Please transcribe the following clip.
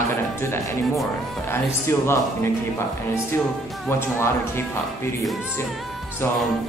Gonna do that anymore, but I still love K-pop and I still watching a lot of K-pop videos. So.